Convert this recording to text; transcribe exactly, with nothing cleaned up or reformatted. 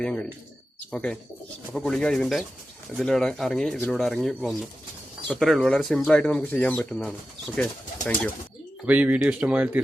അറിയാൻ കഴിയും. ഓക്കെ, അപ്പോൾ ഗുളിക ഇതിന്റെ ഇതിലൂടെ ഇറങ്ങി ഇതിലൂടെ ഇറങ്ങി വന്നു. അപ്പോൾ അത്രയേ ഉള്ളൂ. വളരെ സിമ്പിളായിട്ട് നമുക്ക് ചെയ്യാൻ പറ്റുന്നതാണ്. Okay, thank you. അപ്പോൾ ഈ വീഡിയോ ഇഷ്ടമായാൽ.